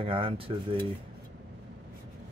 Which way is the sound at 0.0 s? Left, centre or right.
Right.